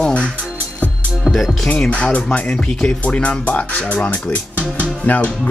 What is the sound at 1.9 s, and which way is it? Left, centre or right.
Speech, left.